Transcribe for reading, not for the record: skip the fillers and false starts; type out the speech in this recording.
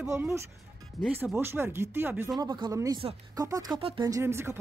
Kaybolmuş. Neyse boş ver, gitti ya, biz ona bakalım Nisa. Kapat kapat penceremizi kapat.